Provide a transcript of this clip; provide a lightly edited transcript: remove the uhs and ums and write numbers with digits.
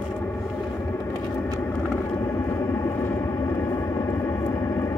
(no speech)